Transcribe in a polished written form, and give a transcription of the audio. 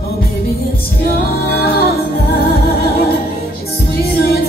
Oh, baby, it's your love. It's sweeter.